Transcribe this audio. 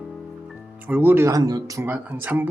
얼굴이 한 중간 한 3분.